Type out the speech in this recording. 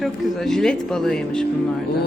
Çok güzel. Jilet balığıymış bunlar da.